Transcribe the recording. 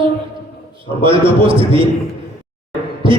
সম্মানিত উপস্থিতি, ঠিক।